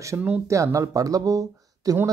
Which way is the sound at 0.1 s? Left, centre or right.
Right.